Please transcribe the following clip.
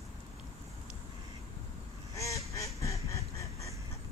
(no speech)